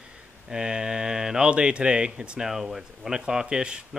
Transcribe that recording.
And all day today, it's now, what, 1 o'clock-ish?